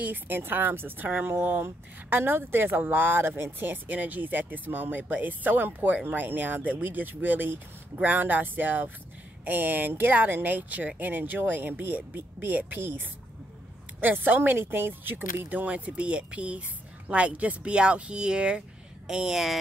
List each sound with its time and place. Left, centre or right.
0.0 s speech: right
14.0 s speech: right
15.6 s speech: right; by 19.6 s centre